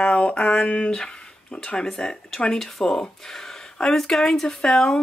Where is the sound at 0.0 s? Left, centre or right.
Left.